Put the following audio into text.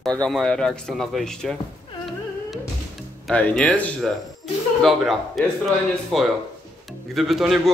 Uwaga, moja reakcja na wejście. Ej, nie jest źle. Dobra, jest trochę nieswojo. Gdyby to nie było